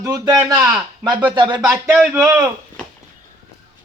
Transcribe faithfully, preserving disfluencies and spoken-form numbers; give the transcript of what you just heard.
দুধ দেয় না, মাতবর সাহেবের বাচ্চা হইব।